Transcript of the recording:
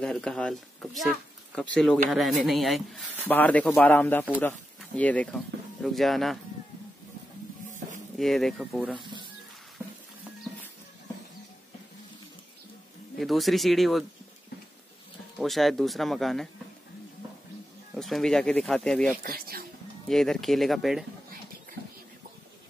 घर का हाल, कब से लोग यहाँ रहने नहीं आए। बाहर देखो बारामदा पूरा, ये देखो, रुक जाना, ये देखो पूरा। ये दूसरी सीढ़ी, वो शायद दूसरा मकान है, उसमें भी जाके दिखाते हैं अभी आपको। ये इधर केले का पेड़।